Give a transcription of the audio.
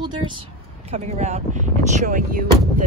Shoulders coming around and showing you the